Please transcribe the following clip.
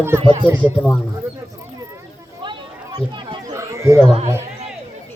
ரெண்டு பச்சரிசி எத்துன்னு வாங்கண்ணா. கீழே வாங்க.